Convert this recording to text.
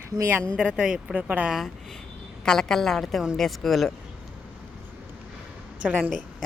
మీ అందరితో ఎప్పుడు కూడా కలకల్లాడుతూ ఉండే స్కూలు చూడండి.